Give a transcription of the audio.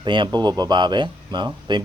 ဘိန်းကပေါ့ပေါ့ပါပါပဲနော်ဘိန်း။